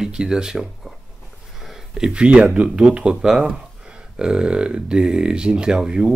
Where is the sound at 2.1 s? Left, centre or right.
Centre.